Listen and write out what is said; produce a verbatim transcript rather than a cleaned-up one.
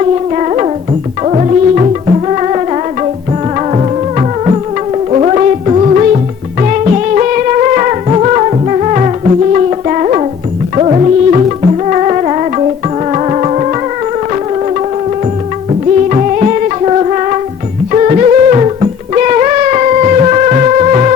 কলি ধারা দেখা। ওরে তুই চেঙ্গেরা না কলি ধারা দেখা। দিনের শোভা শুরু।